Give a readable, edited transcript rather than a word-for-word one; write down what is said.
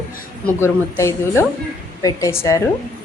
ముగ్గురు ముత్తైదువులు పెట్టేశారు.